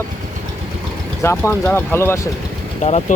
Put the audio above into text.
Japan যারা ভালোবাসেন তারা তো।